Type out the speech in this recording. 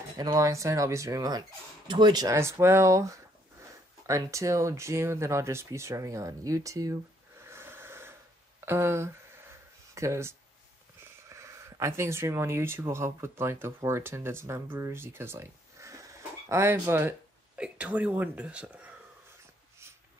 And alongside, I'll be streaming on Twitch as well until June. Then I'll just be streaming on YouTube. Because I think streaming on YouTube will help with, like, the poor attendance numbers, because, like, I have, like, 21.